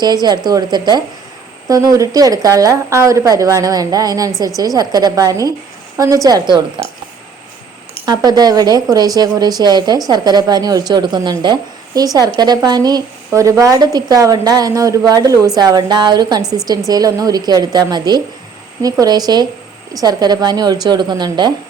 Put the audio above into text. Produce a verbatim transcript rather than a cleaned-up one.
ചേർത്ത് കൊടുത്തിട്ട് ഇതൊന്ന് ഉരുട്ടിയെടുക്കാനുള്ള ആ ഒരു പരുവാണ് വേണ്ടത്. അതിനനുസരിച്ച് ശർക്കര പാനി ഒന്ന് ചേർത്ത് കൊടുക്കാം. അപ്പോൾ ഇത് ഇവിടെ കുറേശ്ശെ കുറേശ്ശെയായിട്ട് ശർക്കര പാനി ഒഴിച്ചു കൊടുക്കുന്നുണ്ട്. ഈ ശർക്കര പാനി ഒരുപാട് തിക്കാവണ്ട, എന്നാൽ ഒരുപാട് ലൂസാവണ്ട, ആ ഒരു കൺസിസ്റ്റൻസിയിൽ ഒന്ന് ഉരുക്കിയെടുത്താൽ മതി. ഇനി കുറേശ്ശെ ശർക്കര പാനി ഒഴിച്ചു കൊടുക്കുന്നുണ്ട്.